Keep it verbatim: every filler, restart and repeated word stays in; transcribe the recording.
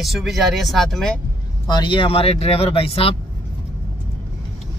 यीशु भी जा रही है साथ में, और ये हमारे ड्राइवर भाई साहब।